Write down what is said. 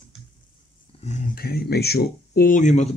Okay, make sure all your motherboard